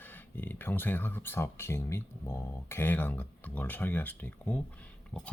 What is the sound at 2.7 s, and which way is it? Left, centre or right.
Speech, left.